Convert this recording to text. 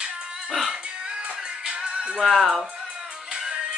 Wow.